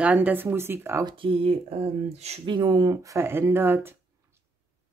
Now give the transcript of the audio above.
Dann, dass Musik auch die Schwingung verändert.